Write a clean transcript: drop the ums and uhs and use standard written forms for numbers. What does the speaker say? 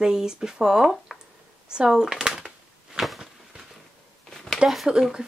These before, so definitely looking